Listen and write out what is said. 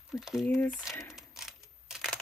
With these.